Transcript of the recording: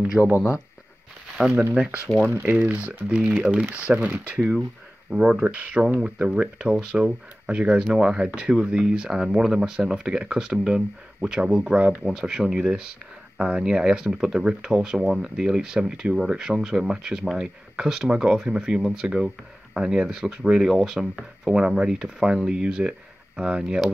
Job on that. And the next one is the Elite 72 Roderick Strong with the ripped torso. As you guys know, I had two of these, and one of them I sent off to get a custom done, which I will grab once I've shown you this. And yeah, I asked him to put the ripped torso on the Elite 72 Roderick Strong so it matches my custom I got of him a few months ago. And yeah, this looks really awesome for when I'm ready to finally use it. And yeah,